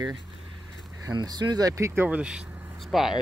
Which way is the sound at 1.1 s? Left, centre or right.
Right.